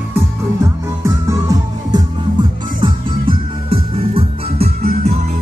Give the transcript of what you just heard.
(no speech)